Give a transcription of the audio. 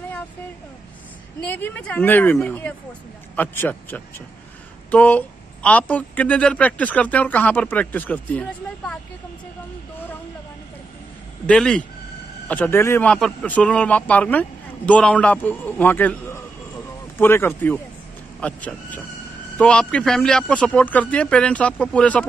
या फिर नेवी में जाना। नेवी में, एयरफोर्स में जाना। अच्छा अच्छा अच्छा। तो आप कितनी देर प्रैक्टिस करते हैं और कहाँ पर प्रैक्टिस करती हैं? सूरजमल पार्क के कम से कम 2 राउंड लगाने पड़ते हैं। डेली? अच्छा, डेली वहाँ पर सूरजमल पार्क में 2 राउंड आप वहाँ के पूरे करती हो। अच्छा अच्छा। तो आपकी फैमिली आपको सपोर्ट करती है, पेरेंट्स आपको पूरे सपोर्ट?